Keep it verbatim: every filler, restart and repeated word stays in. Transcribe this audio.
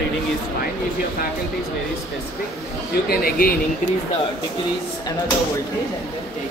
Reading is fine. If your faculty is very specific, you can again increase the decrease another voltage and then take.